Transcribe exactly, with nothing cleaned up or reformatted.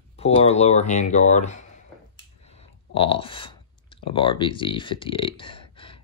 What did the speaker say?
Pull our lower handguard off of our V Z fifty-eight.